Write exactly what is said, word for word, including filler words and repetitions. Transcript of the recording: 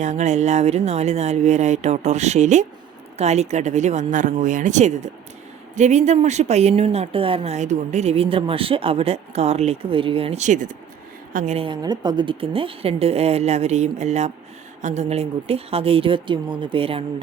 ഞങ്ങളെല്ലാവരും നാല് നാല് പേരായിട്ട് ഓട്ടോറിക്ഷയിൽ കാലിക്കടവിൽ വന്നിറങ്ങുകയാണ് ചെയ്തത്. രവീന്ദ്രൻ മാഷ് പയ്യന്നൂർ നാട്ടുകാരനായതുകൊണ്ട് രവീന്ദ്രൻ മാഷ് അവിടെ കാറിലേക്ക് വരികയാണ് ചെയ്തത്. അങ്ങനെ ഞങ്ങൾ പകുതിക്കുന്ന് രണ്ട് എല്ലാവരെയും എല്ലാ അംഗങ്ങളെയും കൂട്ടി ആകെ ഇരുപത്തി മൂന്ന് പേരാണ്.